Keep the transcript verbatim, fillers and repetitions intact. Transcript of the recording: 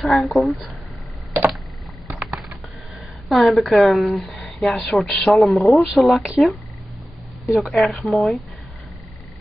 Aankomt. Dan heb ik een, ja, soort zalmroze lakje. Die is ook erg mooi.